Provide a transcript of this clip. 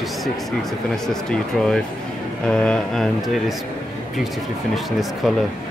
6 gigs of an SSD drive, and it is beautifully finished in this colour.